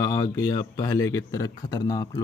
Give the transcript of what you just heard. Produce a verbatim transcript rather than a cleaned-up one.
आ गया पहले की तरह खतरनाक।